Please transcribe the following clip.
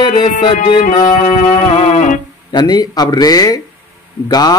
रे सजना, यानी अब रे गा।